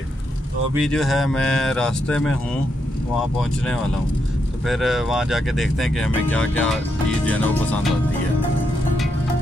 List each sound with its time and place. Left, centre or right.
0.7 s speech: centre
3.3 s speech: centre